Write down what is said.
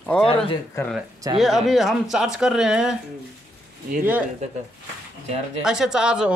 और चार्ज कर रहे, ये अभी हम चार्ज कर रहे हैं। ये चार्ज ऐसे चार्ज।